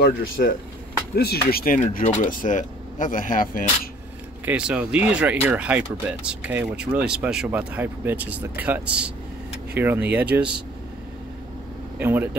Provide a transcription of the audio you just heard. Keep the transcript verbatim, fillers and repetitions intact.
Larger set. This is your standard drill bit set. That's a half inch. Okay, so these right here are Hyperbits. Okay, what's really special about the Hyperbits is the cuts here on the edges. And what it